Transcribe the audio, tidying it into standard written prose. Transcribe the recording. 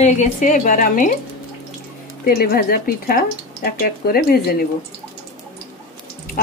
হয়ে গেছে। এবার আমি তেলে ভাজা পিঠা এক এক করে ভেজে নেব।